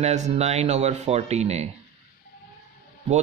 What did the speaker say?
As 9 over 14a. Both.